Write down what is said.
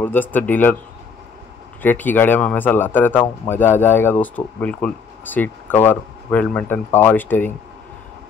ज़बरदस्त dealer rate की गाड़ियाँ मैं हमेशा लाता रहता हूँ, मज़ा आ जाएगा दोस्तों बिल्कुल। Seat cover well maintain, power steering.